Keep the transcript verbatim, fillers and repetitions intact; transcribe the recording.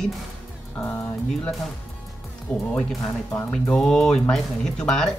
À, như là thằng, ôi cái pha này toán mình rồi, may thằng hết chiêu ba đấy.